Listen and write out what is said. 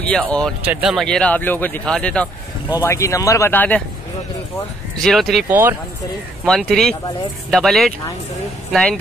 गया और चड्डा वगैरह आप लोगों को दिखा देता हूँ। और बाकी नंबर बता दें 034 13 88 9।